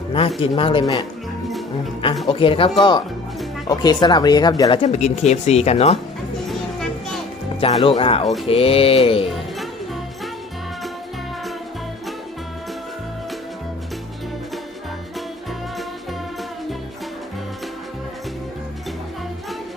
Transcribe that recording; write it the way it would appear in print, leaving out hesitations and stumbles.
น่ากินมากเลยแม่ อ่ะโอเคนะครับก็ โอเคสำหรับวันนี้ครับ เดี๋ยวเราจะไปกิน KFC กันเนาะ จ้าลูกอ่ะโอเค